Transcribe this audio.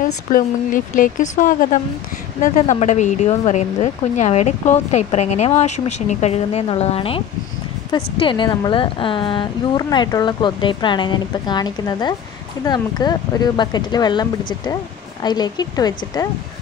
Blooming ലീഫിലേക്ക് സ്വാഗതം. ഇന്നത്തെ നമ്മുടെ വീഡിയോ എന്ന് പറയുന്നത് കുഞ്ഞാവയുടെ ക്ലോത്ത് ഡൈപ്പർ എങ്ങനെയാണ് വാഷിംഗ് മെഷീനിൽ കഴുകുന്നത് എന്നുള്ളതാണ്. ഫസ്റ്റ് തന്നെ നമ്മൾ യൂറിനായിട്ടുള്ള ക്ലോത്ത് ഡൈപ്പറാണ് ഞാനിപ്പോൾ കാണിക്കുന്നത്. ഇത് നമുക്ക് ഒരു ബക്കറ്റിൽ വെള്ളം പിടിച്ചിട്ട് അതിലേക്ക് ഇട്ട് വെച്ചിട്ട്